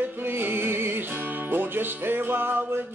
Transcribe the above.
Please, won't you stay a while with